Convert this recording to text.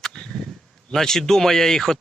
Значить, дома я їх.